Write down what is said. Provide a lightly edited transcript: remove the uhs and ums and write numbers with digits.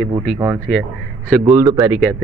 ये बूटी कौन सी है? इसे गुल दोपहरी कहते हैं।